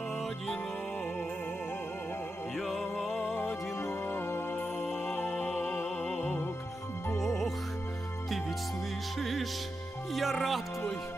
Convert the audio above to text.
Одинок, я одинок. Бог, ты ведь слышишь, я раб твой.